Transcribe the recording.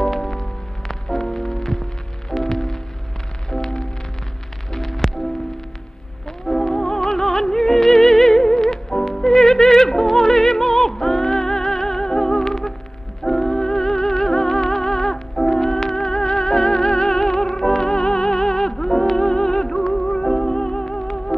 Oh, la nuit, c'est désolément vert de la terre de douleur.